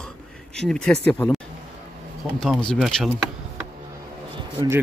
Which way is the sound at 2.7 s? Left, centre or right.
Centre.